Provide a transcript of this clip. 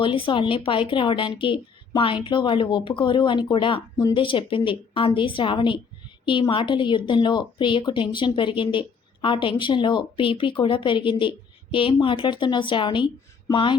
Police వాళ్ళని పైకి రావడానికి మా ఇంట్లో వాళ్ళు ఒప్పుకోరు అని కూడా ముందే చెప్పింది అంది శ్రావణి. ఈ మాటల యుద్ధంలో ప్రియకు టెన్షన్ పెరిగింది. ఆ టెన్షన్లో బీపీ కూడా పెరిగింది. ఏం మాట్లాడుతున్నావు శ్రావణి? మా